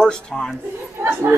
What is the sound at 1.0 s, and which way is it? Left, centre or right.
Speech, right.